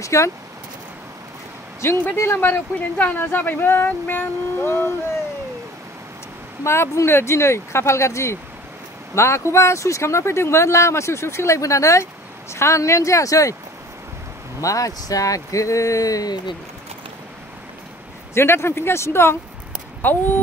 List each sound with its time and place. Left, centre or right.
0.0 s speech: left
1.8 s speech: left
2.4 s speech: left
6.6 s speech: left
14.6 s speech: left
18.3 s speech: left
20.0 s speech: left